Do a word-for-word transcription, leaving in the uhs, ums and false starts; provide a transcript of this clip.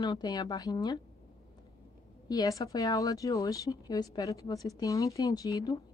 Não tem a barrinha. E essa foi a aula de hoje. Eu espero que vocês tenham entendido.